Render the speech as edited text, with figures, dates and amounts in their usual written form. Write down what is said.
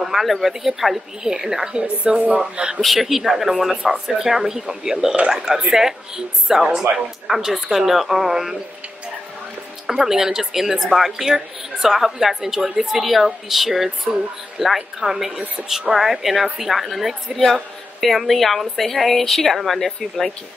My little brother, he'll probably be heading out here soon. I'm sure he's not gonna want to talk to the camera. He's gonna be a little like upset. So I'm probably gonna just end this vlog here. So I hope you guys enjoyed this video. Be sure to like, comment, and subscribe. And I'll see y'all in the next video. Family, y'all want to say hey? She got on my nephew blanket.